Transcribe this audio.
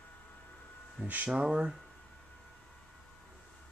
Nice shower.